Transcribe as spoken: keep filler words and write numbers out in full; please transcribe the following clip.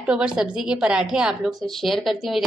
Over सब्जी के पराठे आप लोग से शेयर करती हूँ।